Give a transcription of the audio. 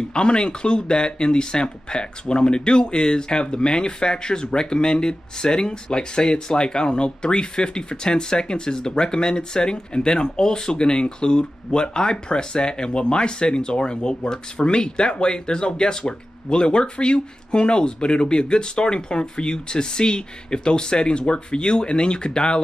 I'm gonna include that in these sample packs. What I'm gonna do is have the manufacturer's recommended settings. Like say it's like, I don't know, 350 for 10 seconds is the recommended setting. And then I'm also gonna include what I press at and what my settings are and what works for me. That way, there's no guesswork. Will it work for you? Who knows, but it'll be a good starting point for you to see if those settings work for you, and then you could dial